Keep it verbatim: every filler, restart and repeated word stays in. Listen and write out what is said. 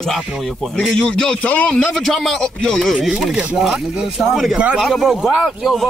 Drop it on your forehead. Nigga, you, yo, don't never drop my, yo, yo, you wanna get flopped? Nigga, stop. Wanna get flopped, yo, bro, grab, yo, bro.